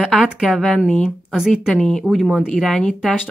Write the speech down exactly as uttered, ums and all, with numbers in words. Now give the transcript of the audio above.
Át kell venni az itteni úgymond irányítást.